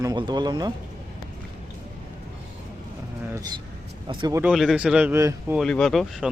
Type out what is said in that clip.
বলতে পারলাম না। আর আজকে পটুয়াখালী থেকে ছেড়ে আসবে পূবালী 12।